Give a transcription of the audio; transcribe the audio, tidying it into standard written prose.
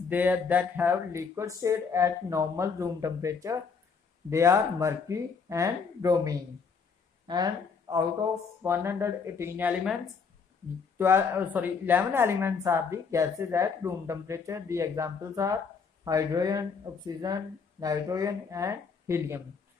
That have liquid state at normal room temperature. They are mercury and bromine. And out of 118 elements, 11 elements are the gases at room temperature. The examples are hydrogen, oxygen, nitrogen and helium.